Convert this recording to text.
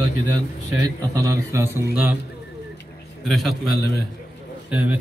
Gedən şəhid ataları sırasında Rəşad müəllimi dəvət.